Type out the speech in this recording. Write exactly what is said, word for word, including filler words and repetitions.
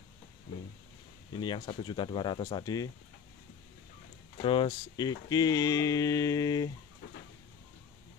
Ini, ini yang satu juta dua ratus tadi. Terus iki.